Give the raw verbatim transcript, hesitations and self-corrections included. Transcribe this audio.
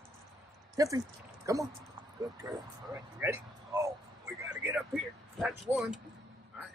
Tiffy, come on. Good girl. All right, you ready? Oh, we gotta get up here. That's one. All right.